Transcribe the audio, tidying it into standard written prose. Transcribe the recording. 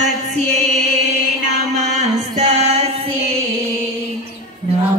नमस्तस्यै।